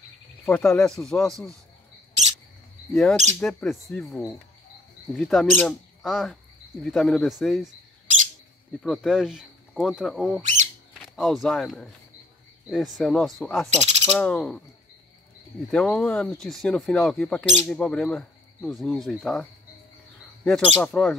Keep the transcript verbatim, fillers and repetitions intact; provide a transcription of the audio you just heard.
Fortalece os ossos e é antidepressivo. Vitamina A e vitamina B seis e protege contra o Alzheimer. Esse é o nosso açafrão. E tem uma noticinha no final aqui para quem tem problema nos rins aí, tá? Gente, o açafrão